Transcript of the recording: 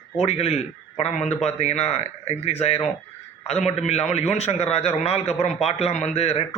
கோடிகளில் பணம் வந்து பார்த்தீங்கன்னா இன்க்ரீஸ் ஆயிரும். அது மட்டும் இல்லாமல் யுவன் சங்கர் ராஜா ரொம்ப நாளுக்கு அப்புறம் பாட்டெலாம் வந்து ரெட்ரோ.